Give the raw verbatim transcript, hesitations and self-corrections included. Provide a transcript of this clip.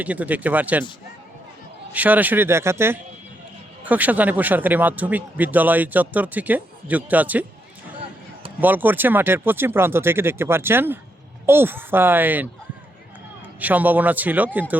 কিন্তু দেখতে পাচ্ছেন। সরাসরি দেখাতে খোকসা জানিপুর সরকারি মাধ্যমিক বিদ্যালয় চত্বর থেকে যুক্ত আছি। বল করছে মাঠের পশ্চিম প্রান্ত থেকে, দেখতে পাচ্ছেন। ও ফাইন, সম্ভাবনা ছিল কিন্তু।